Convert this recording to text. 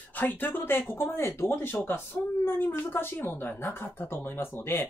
はい。ということで、ここまでどうでしょうか。そんなに難しい問題はなかったと思いますので、